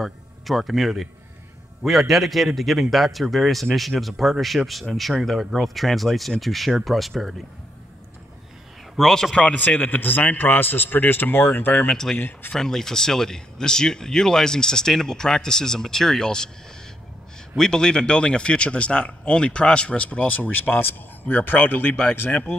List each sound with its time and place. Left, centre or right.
0.0 s a man's voice: centre
8.9 s speech: centre
9.4 s a man's voice: left
11.9 s speech: centre
12.2 s a man's voice: left
12.5 s speech: centre
17.6 s speech: centre; by 21.9 s left
22.0 s speech: left